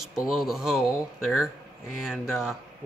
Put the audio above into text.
Below the hole there, and